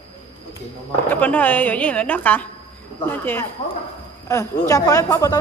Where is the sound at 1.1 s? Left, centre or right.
Centre.